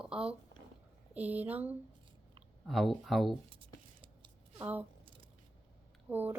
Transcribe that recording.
아홉 이랑 아우 아우. 아홉.